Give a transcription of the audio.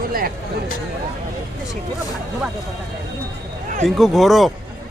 টিঙ্কু ঘোরো।